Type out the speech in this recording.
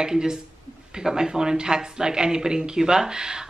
I can just pick up my phone and text like anybody in Cuba.